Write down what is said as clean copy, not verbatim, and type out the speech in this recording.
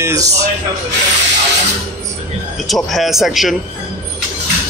Is the top hair section.